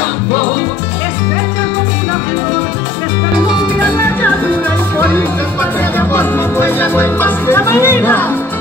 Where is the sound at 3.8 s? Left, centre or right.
Left.